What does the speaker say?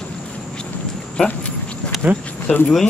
Hah? Serem juga.